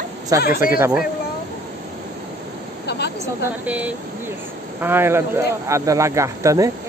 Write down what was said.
Será que essa aqui tá boa? Só dá bicho. Ah, ela a da lagarta, né?